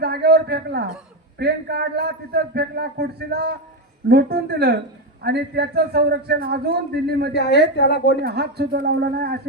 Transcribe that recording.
जागेवर फेकला, पेन काढला तिथंच फेकला, खुर्चीला लोटून दिलं आणि त्याचं संरक्षण अजून दिल्लीमध्ये आहे, त्याला कोणी हात सुद्धा लावला नाही. असे.